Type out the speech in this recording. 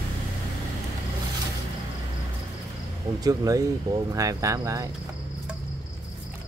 Hôm trước lấy của ông 28 cái.